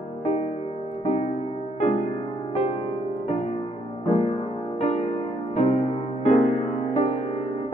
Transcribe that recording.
(no speech)